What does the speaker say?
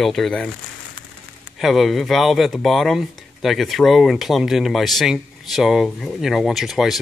Filter then. Have a valve at the bottom that I could throw and plumbed into my sink, so, you know, once or twice.